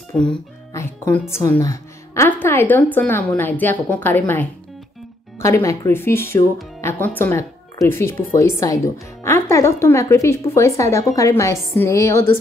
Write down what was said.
Spoon, I come turn am. After I don turn am, una there, I come carry my crayfish o. I come turn my crayfish put for inside o. After I don turn my crayfish put for inside, I come carry my snail, all those.